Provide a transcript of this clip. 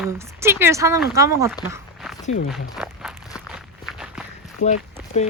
스틱을 사는 걸 까먹었다. 스틱을 왜 사? 블랙.